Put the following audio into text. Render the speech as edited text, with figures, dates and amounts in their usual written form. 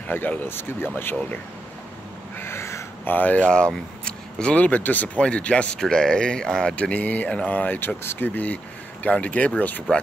I got a little Scooby on my shoulder. I was a little bit disappointed yesterday. Denis and I took Scooby down to Gabriel's for breakfast.